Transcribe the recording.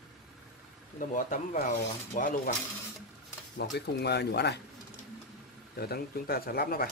Chúng ta bỏ tấm vào, bỏ alu vào một cái khung nhũa này, rồi chúng ta sẽ lắp nó vào.